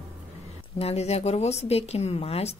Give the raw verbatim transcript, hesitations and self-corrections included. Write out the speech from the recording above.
Finalizei, agora eu vou subir aqui mais.